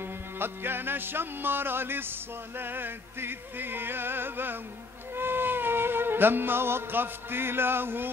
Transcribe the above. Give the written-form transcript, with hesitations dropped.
قد كان شمر للصلاة ثيابه، لما وقفت له.